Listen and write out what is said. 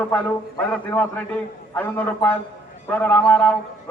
రూపాయలు, మధుర శ్రీనివాసరెడ్డి 500 రూపాయలు, తోట రామారావు.